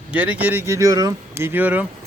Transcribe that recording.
Geri geri geliyorum. Geliyorum.